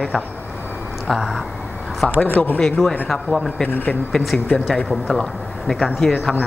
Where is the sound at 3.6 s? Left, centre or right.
Left.